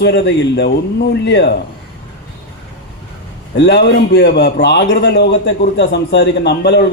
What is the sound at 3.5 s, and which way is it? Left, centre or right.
A man's voice, left.